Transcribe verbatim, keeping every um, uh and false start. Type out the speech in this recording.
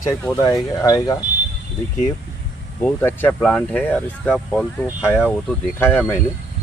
अच्छा ही पौधा आएगा आएगा। देखिए बहुत अच्छा प्लांट है और इसका फल तो खाया, वो तो दिखाया मैंने।